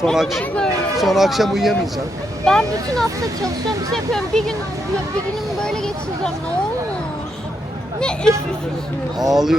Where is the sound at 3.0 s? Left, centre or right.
Right.